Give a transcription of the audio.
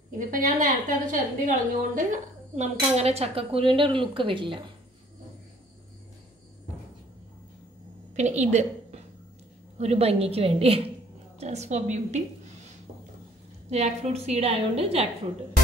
ഇതിപ്പോൾ ഞാൻ നേരത്തെ അത് ചിരണ്ടി കളഞ്ഞുകൊണ്ട് നമുക്കങ്ങനെ ചക്കക്കുരുവിന്റെ ഒരു ലുക്ക് വരില്ല. പിന്നെ ഇത് ഒരു ഭംഗിക്ക് വേണ്ടി, just for beauty, jackfruit seed ആയതുകൊണ്ട് ജാക്ക് ഫ്രൂട്ട്.